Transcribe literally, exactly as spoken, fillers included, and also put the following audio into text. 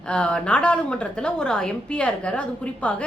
நாடாளுமன்றத்துல ஒரு எம்பியா இருக்காரு. அதுவும் குறிப்பாக.